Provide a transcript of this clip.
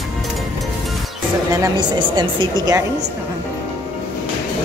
So, na nami sa SM City, guys.